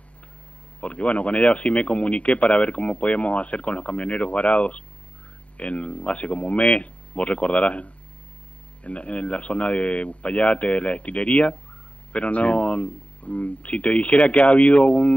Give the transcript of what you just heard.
Porque bueno, con ella sí me comuniqué para ver cómo podíamos hacer con los camioneros varados hace como un mes, vos recordarás, en la zona de Uspallate, de la destilería, pero no, sí. Si te dijera que ha habido